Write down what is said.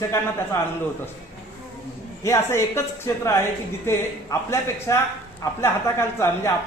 शिक्षकांना त्याचा आनंद होत असतो. हे असं एकच क्षेत्र आहे की जिथे आपल्यापेक्षा आपल्या हाताखालचा म्हणजे.